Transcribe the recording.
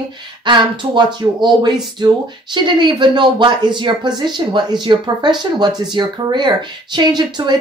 To what you always do. She didn't even know what is your position, what is your profession, what is your career. Change it to it.